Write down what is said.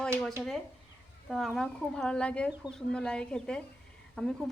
এই বছরে। তো আমার খুব ভালো লাগে, খুব সুন্দর লাগে খেতে। আমি খুব।